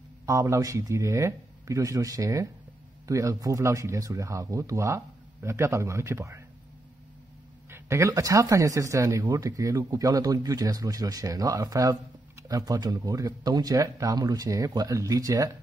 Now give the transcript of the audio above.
အားဘယ်လောက်ရှိသေးတယ်ပြီးလို့ရှိလို့ရှိရင်သူ့ရဲ့ volt ဘယ်လောက်ရှိလဲဆိုတဲ့ဟာကိုသူကပြသပေးမှာဖြစ်ပါတယ်။တကယ်လို့အခြား function system တွေကိုတကယ်လို့ကိုပြောင်းလဲသုံးပြုချင်တယ်ဆိုလို့ရှိလို့ရှိရင်တော့ F button ကိုတကယ်3ချက်ဒါမှမဟုတ်လို့ရှိရင်ကိုက4ချက်။